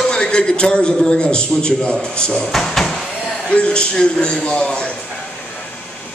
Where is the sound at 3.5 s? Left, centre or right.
Centre.